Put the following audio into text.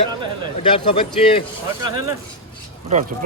1825. 1800.